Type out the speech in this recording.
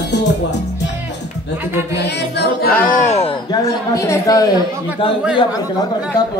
Tuvo, Juan. No es tu cumpleaños. ¡Bravo! Ya le mitad del día porque la otra mitad.